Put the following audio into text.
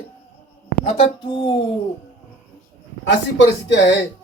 आता तू अशी परिस्थिती आहे.